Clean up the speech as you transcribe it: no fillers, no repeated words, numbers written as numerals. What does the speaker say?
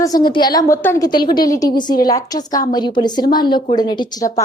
సంగతి. అలా మొత్తానికి Telugu daily TV serial actress గా మరియు పలు సినిమాల్లో కూడా నటించిన.